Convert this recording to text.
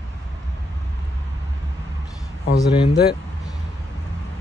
Hozir endi.